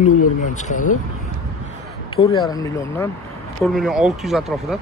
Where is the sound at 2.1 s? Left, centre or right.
Centre.